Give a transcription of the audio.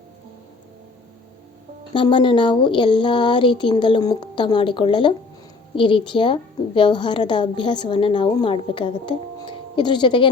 ನಮ್ಮನ್ನು ನಾವು ಎಲ್ಲ ರೀತಿಯಿಂದಲೂ ಮುಕ್ತ ಮಾಡಿಕೊಳ್ಳಲು ಈ ರೀತಿಯ ವ್ಯವಹಾರದ ಅಭ್ಯಾಸವನ್ನು ನಾವು ಮಾಡಬೇಕಾಗತ್ತೆ. ಇದ್ರ ಜೊತೆಗೆ.